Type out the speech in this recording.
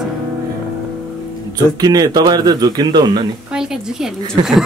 झुक्किने तपाईँहरू त झुक्किनु त हुन्न नि? कहिलेकाहीँ झुकिहालिन्छ।